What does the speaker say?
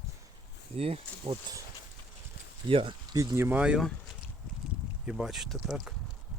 І от я піднімаю і бачите, так.